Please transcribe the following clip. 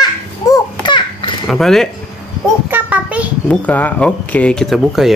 Buka. Apa, Dek? Buka, Papi. Buka. Oke, kita buka ya.